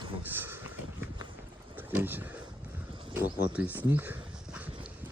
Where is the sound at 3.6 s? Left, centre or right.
Centre.